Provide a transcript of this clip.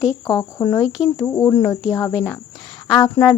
কখনোই কিন্তু উন্নতি হবে না। আপনার।